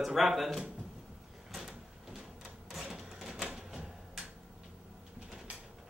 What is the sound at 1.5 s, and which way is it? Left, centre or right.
Printer, centre.